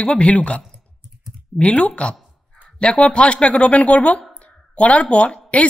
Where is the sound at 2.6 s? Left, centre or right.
Left.